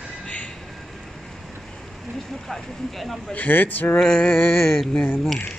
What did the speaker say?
We just look out if we can get an umbrella. It's raining.